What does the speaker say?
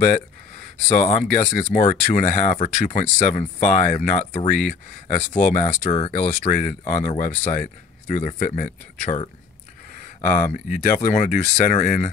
Bit. So I'm guessing it's more 2.5 or 2.75, not 3, as Flowmaster illustrated on their website through their fitment chart. You definitely want to do center in